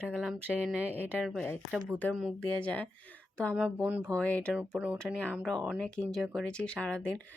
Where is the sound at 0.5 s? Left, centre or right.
Centre.